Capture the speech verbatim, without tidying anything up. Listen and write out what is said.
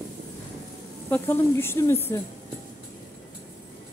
Bakalım güçlü müsün?